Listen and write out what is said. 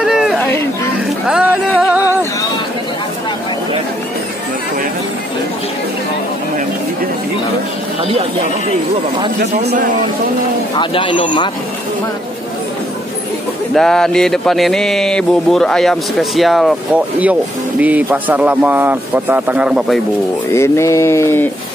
Aduh. Tadi ada apa dulu apa? Ada Indomaret. Dan di depan ini bubur ayam spesial Koyo di Pasar Lama Kota Tangerang Bapak Ibu. Ini.